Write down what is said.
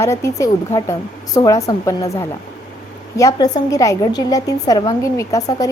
इमारतीचे उद्घाटन सोहळा संपन्न झाला. या प्रसंगी रायगड जिल्ह्यातील सर्वांगीण विकासाकरिता.